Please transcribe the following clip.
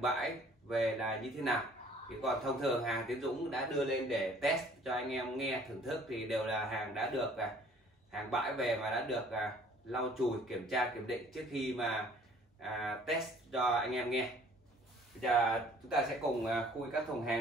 Bãi về là như thế nào. Thì còn thông thường hàng Tiến Dũng đã đưa lên để test cho anh em nghe thưởng thức thì đều là hàng đã được hàng bãi về mà đã được lau chùi, kiểm tra, kiểm định trước khi mà test cho anh em nghe. Bây giờ chúng ta sẽ cùng khui các thùng hàng.